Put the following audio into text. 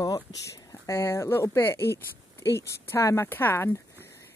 Much, a little bit each time I can.